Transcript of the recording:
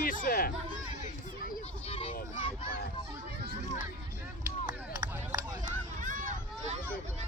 Добре, так.